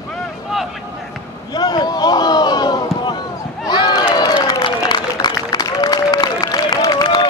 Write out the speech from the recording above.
Yeah! Oh!